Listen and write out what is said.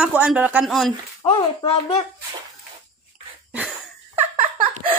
Kuan para kanon. Oh, private.